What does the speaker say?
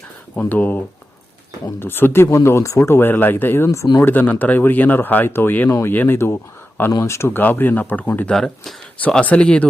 ಒಂದು ಒಂದು ಸುದ್ದಿ ಬಂದು ಒಂದು ಫೋಟೋ ವೈರಲ್ ಆಗಿದೆ. ಇದನ್ನು ನೋಡಿದ ನಂತರ ಇವ್ರಿಗೆ ಏನಾದ್ರು ಆಯ್ತೋ ಏನೋ, ಏನಿದು ಅನ್ನುವಷ್ಟು ಗಾಬರಿಯನ್ನು ಪಡ್ಕೊಂಡಿದ್ದಾರೆ. ಸೊ ಅಸಲಿಗೆ ಇದು.